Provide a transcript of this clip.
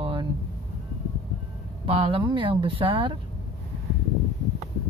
Palem yang besar.